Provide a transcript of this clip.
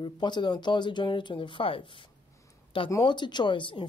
Reported on Thursday, January 25, that MultiChoice in